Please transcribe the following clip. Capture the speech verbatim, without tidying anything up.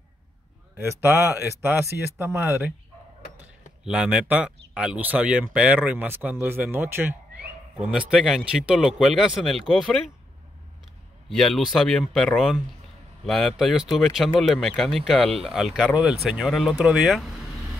Está, está así esta madre. La neta, alusa bien perro y más cuando es de noche. Con este ganchito lo cuelgas en el cofre y alusa bien perrón. La neta, yo estuve echándole mecánica al, al carro del señor el otro día.